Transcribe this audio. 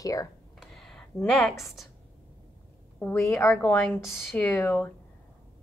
Here. Next, we are going to